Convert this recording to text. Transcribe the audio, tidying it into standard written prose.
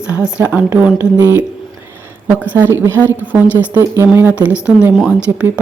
సహస్ర అంటూ ఉంటుంది. ఒక్కసారి విహారికి ఫోన్ చేస్తే ఏమైనా తెలుస్తుందేమో అని చెప్పి.